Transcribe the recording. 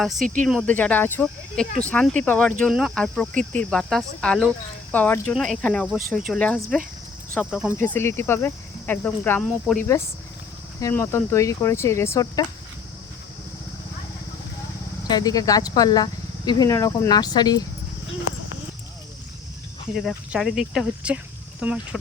সিটির মধ্যে যারা আছো, একটু শান্তি পাওয়ার জন্য আর প্রকৃতির বাতাস আলো পাওয়ার জন্য এখানে অবশ্যই চলে আসবে। সব রকম ফেসিলিটি পাবে। একদম গ্রাম্য পরিবেশ এর মতন তৈরি করেছে এই রিসোর্টটা। চারিদিকে গাছপালা, বিভিন্ন রকম নার্সারি। এই যে দেখো, চারিদিকটা হচ্ছে তোমার ছোট।